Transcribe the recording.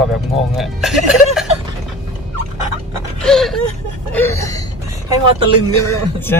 แบบงงอะ ให้พ่อตะลึงใช่ไหม ใช่